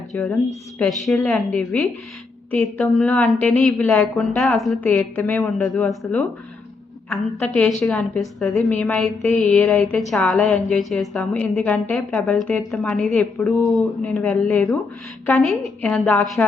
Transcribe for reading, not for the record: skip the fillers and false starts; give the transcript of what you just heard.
ఖర్జూరం స్పెషల్ అండి ఇవి. తీర్థంలో అంటేనే ఇవి లేకుండా అసలు తీర్థమే ఉండదు, అసలు అంత టేస్ట్గా అనిపిస్తుంది. మేమైతే ఇయర్ అయితే చాలా ఎంజాయ్ చేస్తాము. ఎందుకంటే ప్రభల తీర్థం అనేది ఎప్పుడూ నేను వెళ్ళలేదు, కానీ ద్రాక్ష.